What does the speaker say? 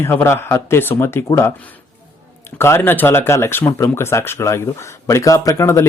ಅವರ ಅತ್ತೆ ಸುಮತಿ ಕೂಡ, ಕಾರಿನ ಚಾಲಕ ಲಕ್ಷ್ಮಣ್ ಪ್ರಮುಖ ಸಾಕ್ಷಿಗಳಾಗಿದ್ದರು. ಬಳಿಕ ಪ್ರಕರಣದಲ್ಲಿ.